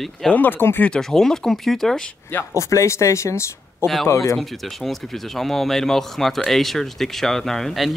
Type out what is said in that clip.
100 computers, 100 computers of Playstations op het podium. 100 computers, 100 computers. Allemaal mede mogelijk gemaakt door Acer, dus dikke shout-out naar hun. En